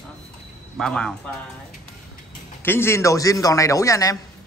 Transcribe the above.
Ba màu. Kính zin, đồ zin còn đầy đủ nha anh em.